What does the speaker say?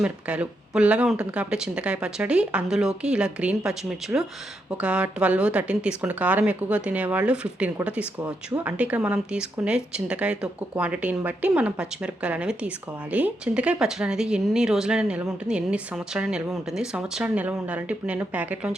మిరపకాయలు పుల్లగా ఉంటుంది కాబట్టి చింతకాయ పచ్చడి, అందులోకి ఇలా గ్రీన్ పచ్చిమిర్చులు ఒక 12, 13 తీసుకోండి. కారం ఎక్కువగా తినేవాళ్ళు 15 కూడా తీసుకోవచ్చు. అంటే ఇక్కడ మనం తీసుకునే చింతకాయ తొక్కు క్వాంటిటీని బట్టి మనం పచ్చిమిరపకాయలు అనేవి తీసుకోవాలి. చింతకాయ పచ్చడి అనేది ఎన్ని రోజులైనా నిల్వ ఉంటుంది, ఎన్ని సంవత్సరాలైనా నిల్వ ఉంటుంది. సంవత్సరాలు నిల్వ ఉండాలంటే ఇప్పుడు నేను ప్యాకెట్లోంచి